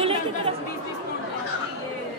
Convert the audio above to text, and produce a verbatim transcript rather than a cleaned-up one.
की तरफ।